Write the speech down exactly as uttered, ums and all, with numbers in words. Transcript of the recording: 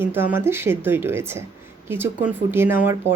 কিন্তু আমাদের সেদ্ধই রয়েছে। কিছুক্ষণ ফুটিয়ে নেওয়ার পর।